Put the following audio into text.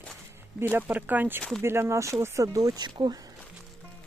Біля парканчику, біля нашого садочку.